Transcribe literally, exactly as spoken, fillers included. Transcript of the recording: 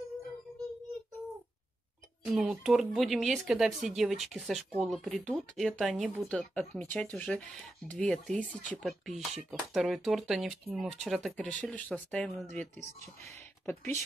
Ну, торт будем есть, когда все девочки со школы придут. Это они будут отмечать уже две тысячи подписчиков. Второй торт они, мы вчера так решили, что оставим на две тысячи подписчиков.